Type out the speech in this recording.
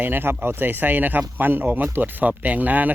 นะครับ เอาใจใส่นะครับ หมั่นออกมาตรวจสอบแปลงนานะ